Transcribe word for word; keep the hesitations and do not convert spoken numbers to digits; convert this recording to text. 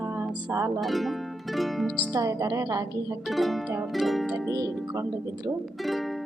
ಸಾಲನ್ನು ಮುಚ್ತಾ ಇದ್ದಾರೆ. ರಾಗಿ ಹಾಕಿದ್ರಂತೆ ಅವ್ರ ತೋಟದಲ್ಲಿ, ಹಿಡ್ಕೊಂಡೋಗಿದ್ರು.